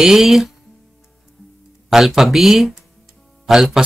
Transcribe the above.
A, alpha B, alpha.